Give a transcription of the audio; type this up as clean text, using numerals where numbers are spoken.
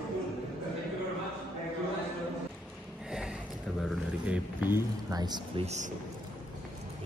Kita baru dari AP, nice place.